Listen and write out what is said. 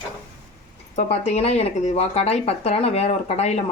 இப்போ பார்த்தீங்கன்னா எனக்கு இது கடாய் பத்தலை, நான் வேறு ஒரு கடாயில்.